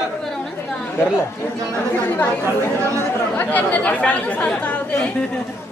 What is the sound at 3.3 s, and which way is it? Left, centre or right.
Speech, left.